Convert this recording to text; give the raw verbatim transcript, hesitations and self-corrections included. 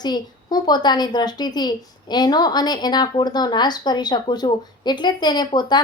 હું પોતાની દ્રષ્ટિથી એનો અને એના કુળનો નાશ કરી શકું છું, એટલે જ તેને પોતાના.